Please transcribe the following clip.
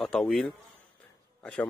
طويل عشان.